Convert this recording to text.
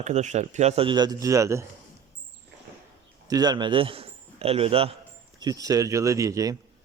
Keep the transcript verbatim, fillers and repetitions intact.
Arkadaşlar, piyasa düzeldi düzeldi. Düzelmedi. Elveda süt sığırcılığı diyeceğim.